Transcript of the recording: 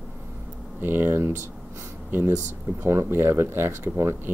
And in this component we have an x component